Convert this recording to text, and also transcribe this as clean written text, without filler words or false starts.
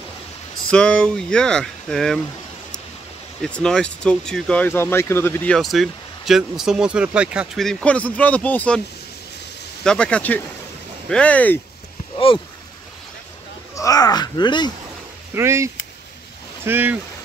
So yeah, it's nice to talk to you guys. I'll make another video soon. Someone's going to play catch with him. Come on, son, throw the ball, son. Dabba, catch it. Hey! Oh! Ah, ready? 3, 2,